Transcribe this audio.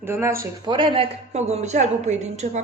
Do naszych foremek mogą być albo pojedyncze.